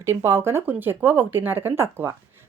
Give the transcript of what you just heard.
1.25 కన్నా కొంచెం ఎక్కువ, 1.5 కన్నా తక్కువ.